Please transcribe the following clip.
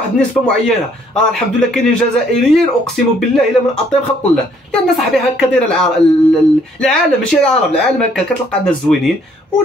النسبة معينة. الحمد لله كاينين جزائريين اقسم بالله الا من أطيب خلق الله، لأن صاحبي هكا داير العالم، ماشي العرب، العالم هكا كتلقى الناس زوينين.